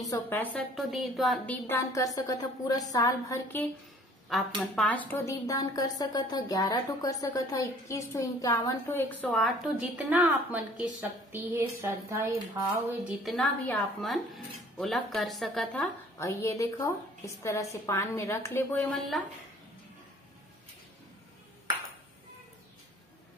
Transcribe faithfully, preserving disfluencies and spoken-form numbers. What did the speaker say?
सौ पैंसठ ठो दीपदान कर सकत है पूरा साल भर के। आप मन पांच ठो दीपदान कर सकत है, ग्यारह ठो कर सकत है, इक्कीस ठो, इक्यावन ठो, एक सौ आठ ठो, जितना आप मन के शक्ति है, श्रद्धा है, भाव है, जितना भी आप मन ओला कर सकत है। और ये देखो इस तरह से पान में रख लेबो ये मन ला।